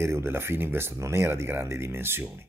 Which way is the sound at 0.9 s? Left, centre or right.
Right.